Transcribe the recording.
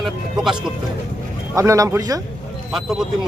প্রকাশ করতে হবে। আপনার নাম পরিচয়? পার্থপ্রতিম।